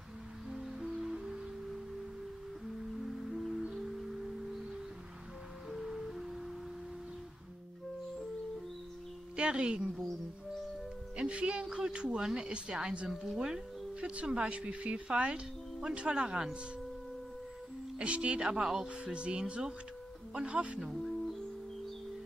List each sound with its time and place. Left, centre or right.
0.5 s music: centre
5.7 s music: centre
9.4 s speech: right
11.1 s speech: right
13.1 s speech: centre
14.1 s speech: right
17.9 s speech: right
20.8 s music: centre